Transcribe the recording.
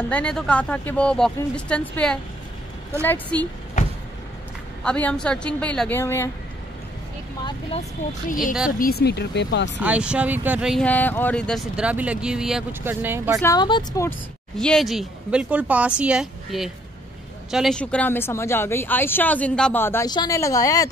बंदे ने तो कहा था कि वो वॉकिंग डिस्टेंस पे है, तो let's see. अभी हम सर्चिंग पे ही लगे हुए हैं। एक मार्गला स्पोर्ट्स है, ये 120 मीटर पे पास है। आयशा भी कर रही है और इधर सिद्रा भी लगी हुई है कुछ करने। इस्लामाबाद स्पोर्ट्स ये जी बिल्कुल पास ही है ये। चले शुक्र हमें समझ आ गई। आयशा जिंदाबाद, आयशा ने लगाया है।